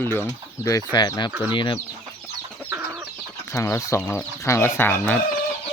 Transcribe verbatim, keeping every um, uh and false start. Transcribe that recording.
เหลืองเดยแฝดนะครับตัวนี้นะครับ ข้างละสองข้างละสามนะครับ